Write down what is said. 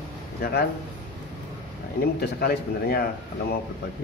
Bisa kan? Nah, ini mudah sekali sebenarnya kalau mau berbagi.